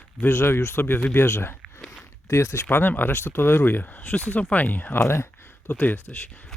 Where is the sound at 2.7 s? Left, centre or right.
Left.